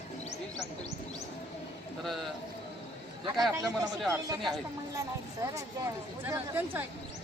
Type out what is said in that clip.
ते सांगते. तर ज्या काय आपल्या मनामध्ये अडचणी आहेत. महिला नाहीत सर, ज्या उद्योग त्यांचा.